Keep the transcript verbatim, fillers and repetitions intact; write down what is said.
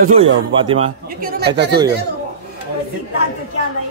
Es suyo, Fátima. Este es suyo.